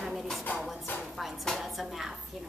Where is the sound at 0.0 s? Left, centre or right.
Centre.